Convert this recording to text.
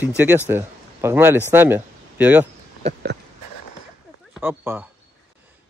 Интересное. Погнали с нами. Вперед. Опа.